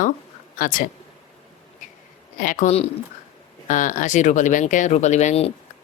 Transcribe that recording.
আছে। এখন আসি রূপালী ব্যাংকে। রূপালী ব্যাংক।